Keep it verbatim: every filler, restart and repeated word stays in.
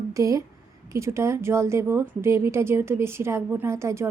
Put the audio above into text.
মধ্যে কিছুটা জল দেব। গ্রেভিটা যেহেতু বেশি রাখবো না, তাই জল।